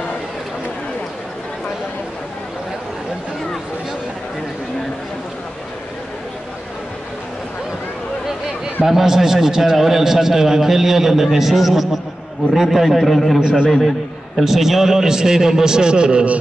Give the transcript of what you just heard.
Vamos a escuchar ahora el Santo Evangelio donde Jesús burrita entró en Jerusalén. El Señor esté con vosotros.